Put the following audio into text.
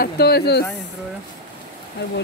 Todos esos años, creo yo.